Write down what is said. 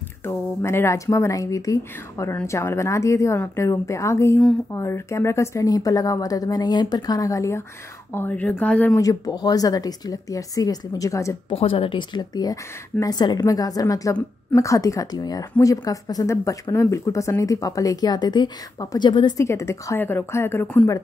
तो मैंने राजमा बनाई हुई थी और उन्होंने चावल बना दिए थे और मैं अपने रूम पे आ गई हूँ। और कैमरा का स्टैंड यहीं पर लगा हुआ था तो मैंने यहीं पर खाना खा लिया। और गाजर मुझे बहुत ज़्यादा टेस्टी लगती है, सीरियसली मुझे गाजर बहुत ज़्यादा टेस्टी लगती है। मैं सैलड में गाजर मतलब मैं खाती खाती हूँ यार, मुझे काफ़ी पसंद है। बचपन में बिल्कुल पसंद नहीं थी, पापा लेके आते थे, पापा ज़बरदस्ती कहते थे खाया करो खाया करो, खून बढ़ता।